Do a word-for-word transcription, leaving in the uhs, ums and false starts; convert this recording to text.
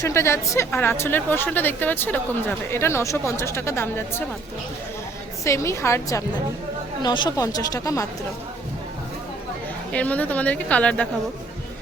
পোর্শনটা যাচ্ছে আর আঁচলের পোর্শনটা দেখতে পাচ্ছ এরকম যাবে। এটা নশো পঞ্চাশ টাকা দাম যাচ্ছে মাত্র। সেমি হার্ড জামদানি, নশো পঞ্চাশ টাকা মাত্র। এর মধ্যে তোমাদেরকে কালার দেখাবো।